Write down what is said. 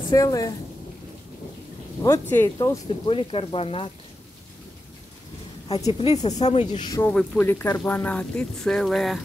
Целая. Вот тебе и толстый поликарбонат. А теплица самый дешевый поликарбонат и целая.